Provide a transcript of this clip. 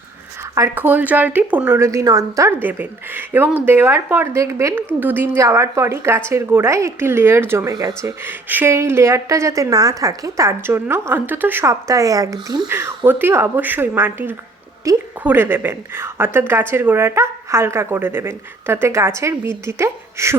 আর খোল জলটি 15 দিন অন্তর দেবেন এবং দেওয়ার পর দেখবেন দুদিন যাওয়ার পরই গাছের গোড়ায় একটি লেয়ার জমে গেছে। সেই লেয়ারটা যাতে না থাকে তার জন্য অন্তত সপ্তাহে একদিন অতি অবশ্যই মাটিটি খুঁড়ে দেবেন, অর্থাৎ গাছের গোড়াটা হালকা করে দেবেন, তাতে গাছের বৃদ্ধিতে।